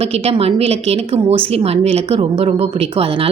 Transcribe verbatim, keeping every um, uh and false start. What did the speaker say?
கிட்ட மண் விளக்கு, எனக்கு மோஸ்ட்லி மண் விளக்கு ரொம்ப ரொம்ப பிடிக்கும். அதனால்.